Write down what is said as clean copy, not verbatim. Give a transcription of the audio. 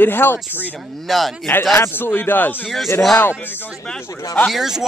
It helps. Freedom, none. It absolutely does. It helps. Here's